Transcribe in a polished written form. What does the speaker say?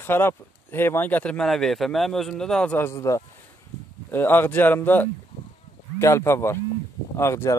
Xarab heyvanı gətirib mənə veriblər. Mənim özümdə də hal-hazırda ağciyərimdə qəlpə var. Ağciyərimdə.